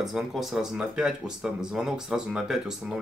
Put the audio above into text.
Звонков сразу на 5, звонок сразу на 5 установлен.